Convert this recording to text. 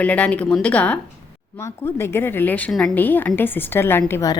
వెళ్ళడానికి ముందుగా మాకు దగ్గర రిలేషన్ అండి, అంటే సిస్టర్ లాంటి వారు.